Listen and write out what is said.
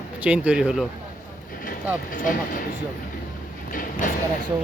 Chain তৈরি হলো? তা 6 মাসটা বেশি হবে।